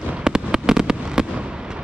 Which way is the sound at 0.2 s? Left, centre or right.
Right.